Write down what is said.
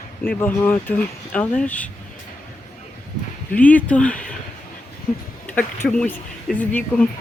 Небагато, але ж літо так чомусь з віком.